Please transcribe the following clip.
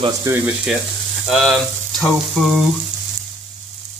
Us doing this shit. Tofu.